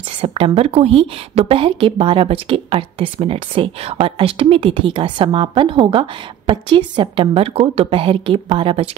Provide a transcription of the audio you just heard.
सितंबर को ही दोपहर के 12:38 से और अष्टमी तिथि का समापन होगा 25 सितंबर को दोपहर के 12।